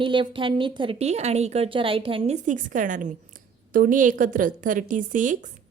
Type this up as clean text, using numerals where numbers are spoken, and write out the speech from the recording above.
Left हँडनी 30 आणि इकडच्या right हँडनी 6 करणार मी, दोन्ही एकत्र 36.